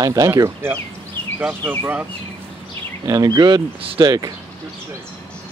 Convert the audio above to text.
Thank you. Yeah. Johnsville brats. And a good steak. Good steak.